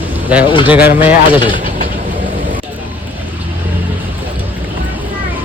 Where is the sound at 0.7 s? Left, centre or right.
Centre.